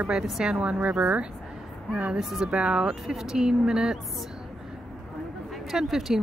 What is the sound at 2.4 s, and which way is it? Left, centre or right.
Speech, centre.